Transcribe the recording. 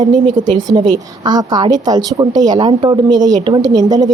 అన్నీ మీకు తెలిసినవి. ఆ కాడి తలుచుకుంటే ఎలాంటోడి మీద ఎటువంటి నిందలు.